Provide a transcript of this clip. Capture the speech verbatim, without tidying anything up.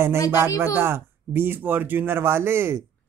नई बात बता, बीस फॉर्च्यूनर वाले।